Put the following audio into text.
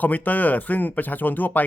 คอมพิวเตอร์ ซึ่งประชาชนทั่วไป